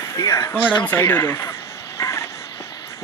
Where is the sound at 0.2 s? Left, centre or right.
Left.